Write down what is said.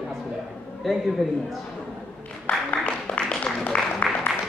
As well. Thank you very much.